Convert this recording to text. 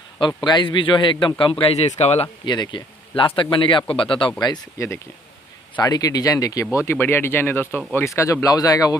और प्राइस भी जो है एकदम कम प्राइस है इसका वाला। ये देखिए लास्ट तक बनेगी, आपको बताता हूँ प्राइस। ये देखिए साड़ी की डिजाइन देखिए, बहुत ही बढ़िया डिजाइन है दोस्तों। और इसका जो ब्लाउज आएगा वो